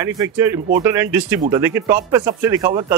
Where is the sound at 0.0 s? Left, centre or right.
Centre.